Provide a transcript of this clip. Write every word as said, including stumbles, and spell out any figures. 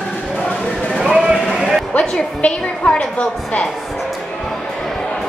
What's your favorite part of Volksfest?